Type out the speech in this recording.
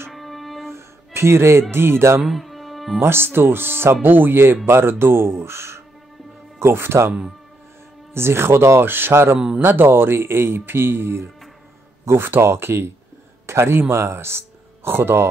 پیره دیدم مست و سبوی بر دوش. گفتم ز خدا شرم نداری ای پیر؟ گفتا که کریم است خدا.